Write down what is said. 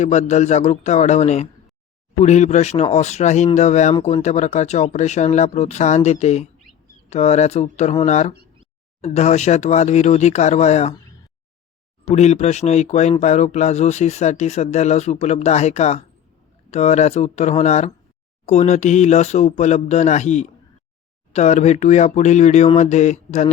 बद्दल जागरूकता वाढवणे. पुढील प्रश्न, ऑस्ट्रा हिंद व्यायाम कोणत्या प्रकारच्या ऑपरेशनला प्रोत्साहन देते? तर याचं उत्तर होणार दहशतवाद विरोधी कारवाया. पुढील प्रश्न, इक्वाइन पायरोप्लाझोसिससाठी सध्या लस उपलब्ध आहे का? तर याचं उत्तर होणार कोणतीही लस उपलब्ध नाही. तर भेटूया पुढील व्हिडिओमध्ये. धन्यवाद.